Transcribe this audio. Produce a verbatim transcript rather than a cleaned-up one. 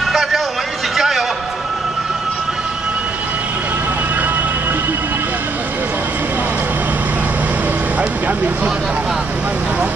大家我们一起加油！还是给他名气。